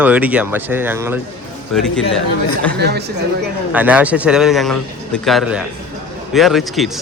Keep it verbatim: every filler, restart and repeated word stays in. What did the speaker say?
മേടിക്കാം, പക്ഷെ ഞങ്ങൾ മേടിക്കില്ല. അനാവശ്യ ചെലവിന് ഞങ്ങൾ നിൽക്കാറില്ല. We are rich kids.